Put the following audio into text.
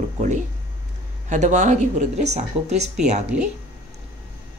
ಹುರ್ಕೊಳ್ಳಿ. ಹದವಾಗಿ ಹುರಿದ್ರೆ ಸಾಕು, ಕ್ರಿಸ್ಪಿ ಆಗಲಿ.